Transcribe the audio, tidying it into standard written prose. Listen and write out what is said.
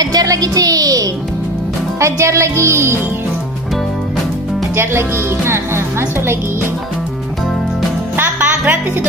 Hajar lagi, Cing. Hajar lagi. Hajar lagi. Nah, masuk lagi. Tak apa, gratis itu.